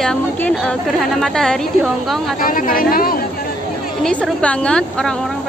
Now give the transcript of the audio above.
Ya mungkin gerhana matahari di Hong Kong atau gimana. Ini seru banget, orang-orang.